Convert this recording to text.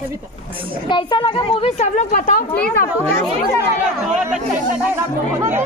कैसा लगा मूवी सब लोग बताओ प्लीज आपको। बहुत अच्छा।